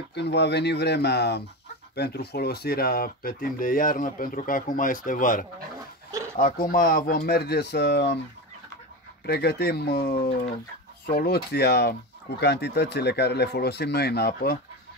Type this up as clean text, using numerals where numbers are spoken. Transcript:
Când va veni vremea pentru folosirea pe timp de iarnă, pentru că acum este vară. Acum vom merge să pregătim soluția cu cantitățile care le folosim noi în apă.